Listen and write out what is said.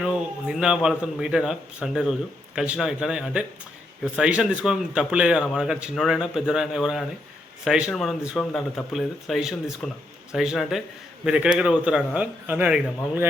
నేను నిన్న వాళ్ళతో మీట్ అయినా, సండే రోజు కలిసిన. ఇట్లనే అంటే సజెషన్ తీసుకోవడం తప్పు లేదు అన్న, మనకన్నా చిన్నోడైనా పెద్దోడైనా ఎవరైనా కానీ సజెషన్ మనం తీసుకోవడం దాంట్లో తప్పు లేదు. సజెషన్ తీసుకున్నా. సజెషన్ అంటే మీరు ఎక్కడెక్కడ పోతారా అని అడిగిన మామూలుగా.